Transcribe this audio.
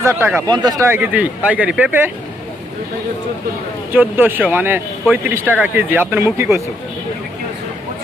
হাজার টাকা, 50 টাকা কেজি পাইকারি। পেঁপে 1400, মানে 35 টাকা কেজি। আপনার মুখী কচু।